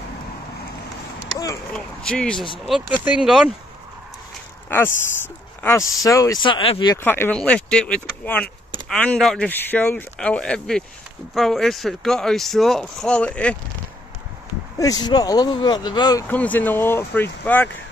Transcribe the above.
Oh, Jesus, look the thing on. As so, it's that heavy, I can't even lift it with one hand. That just shows how heavy the boat is. So it's got a sort of quality. This is what I love about the boat. It comes in the waterproof bag.